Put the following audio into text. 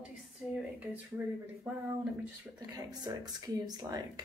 Bodysuit, it goes really, really well. Let me just flip the cake, so excuse like.